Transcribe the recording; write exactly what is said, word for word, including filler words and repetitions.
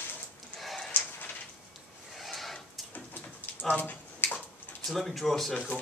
Um, so let me draw a circle.